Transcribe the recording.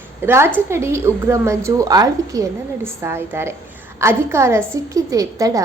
ರಾಜನಡಿ ಉಗ್ರಂ ಮಂಜು ಆಳ್ವಿಕೆಯನ್ನ ನಡೆಸ್ತಾ ಇದ್ದಾರೆ. ಅಧಿಕಾರ ಸಿಕ್ಕಿದ್ದೇ ತಡ.